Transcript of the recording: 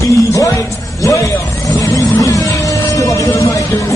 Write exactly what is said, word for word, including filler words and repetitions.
D J, yeah, step up to the mic.